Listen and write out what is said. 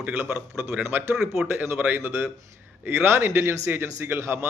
റിപ്പോർട്ടുകളും പുറത്തു വരികയാണ്. മറ്റൊരു റിപ്പോർട്ട് എന്ന് പറയുന്നത് ഇറാൻ ഇന്റലിജൻസ് ഏജൻസികൾ